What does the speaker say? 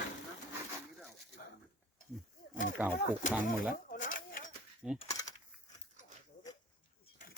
อันเก่าผุพังหมดแล้ว นี่